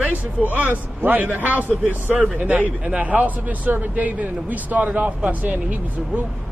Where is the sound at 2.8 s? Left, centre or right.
Right.